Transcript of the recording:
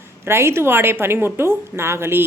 రైతు వాడే పనిముట్టు నాగలి.